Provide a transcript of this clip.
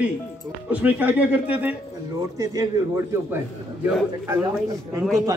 उसमें क्या क्या करते थे? लौटते थे रोड के ऊपर, जब उनको।